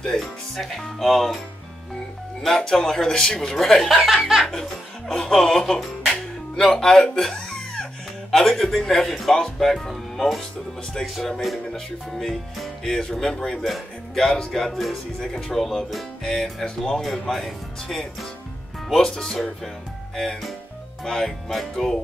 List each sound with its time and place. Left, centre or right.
0.0 s speech: centre
1.0 s speech: centre
2.6 s speech: centre
11.7 s speech: centre
19.0 s speech: centre